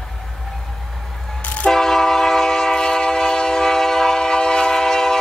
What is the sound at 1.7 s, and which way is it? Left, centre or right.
Train, centre.